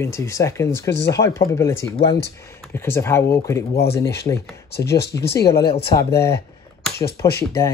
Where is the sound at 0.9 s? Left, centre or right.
Left.